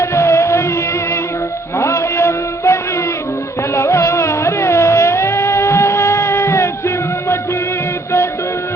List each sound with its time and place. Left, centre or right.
0.0 s music: left
1.8 s a sound: left
3.8 s music: left